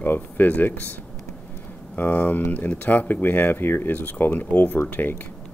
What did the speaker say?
Of physics. And the topic we have here is what's called an overtake.